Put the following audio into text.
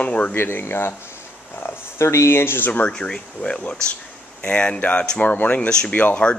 We're getting 30 inches of mercury, the way it looks. And tomorrow morning, this should be all hard.